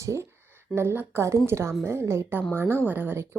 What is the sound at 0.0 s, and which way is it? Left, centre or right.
A woman's voice, right.